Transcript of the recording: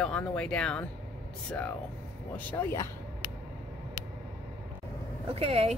On the way down, so we'll show you. Okay,